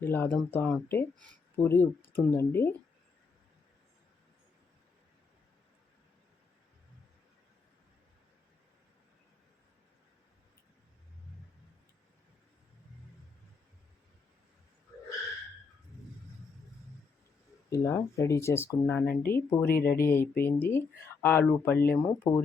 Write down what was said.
ఇలా అదుముతూ ఉంటే పూరి ఉప్పుతుందండి. ఇలా రెడీ చేసుకున్నానండి. పూరి రెడీ అయిపోయింది. ఆలు పళ్ళెము పూరి.